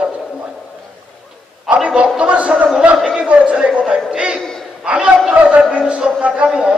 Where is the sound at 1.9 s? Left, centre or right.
Right.